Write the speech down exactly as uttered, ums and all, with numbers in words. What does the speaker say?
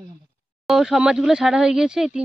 তো সব মাছগুলো ছাড়া হয়ে গিয়েছে। এই তিন।